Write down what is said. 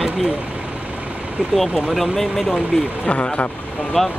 พี่ คือตัวผมไม่โดนบีบใช่ไหมครับผมก็